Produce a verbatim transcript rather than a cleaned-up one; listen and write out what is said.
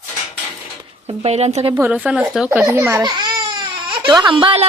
बैलांचा काही भरोसा नसतो, कधीही मारा. तो हंबा आला.